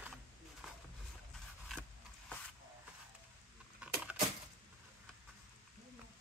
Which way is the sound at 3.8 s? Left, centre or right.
Centre.